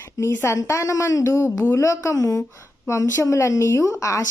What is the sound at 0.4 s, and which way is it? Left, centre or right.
A woman's voice, left.